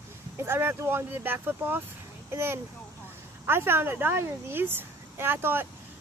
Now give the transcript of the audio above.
Is I ran up the wall and did a backflip off, and then I found a 9 of these, and I thought,